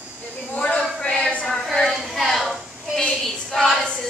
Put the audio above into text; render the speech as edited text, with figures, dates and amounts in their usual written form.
If mortal prayers are heard in hell, Hades, goddesses.